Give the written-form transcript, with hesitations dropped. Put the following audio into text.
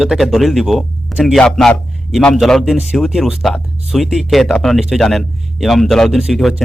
থেকে দলিল দিব। হচ্ছেন গিয়ে আপনার ইমাম জালালউদ্দিন সিউতির উস্তাদ। সুয়ুতিকে আপনারা নিশ্চয়ই জানেন, ইমাম জালালউদ্দিন সুয়ুতি হচ্ছেন।